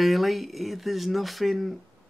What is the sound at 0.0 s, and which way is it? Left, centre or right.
Speech, centre.